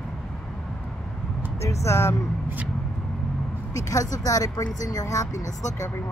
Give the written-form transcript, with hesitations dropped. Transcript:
There's, because of that, it brings in your happiness. Look, everyone.